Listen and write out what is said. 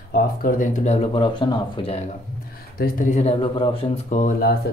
Of कर देंगे तो developer option of हो जाएगा। तो इस तरीके से डेवलपर ऑप्शंस को ला सकते।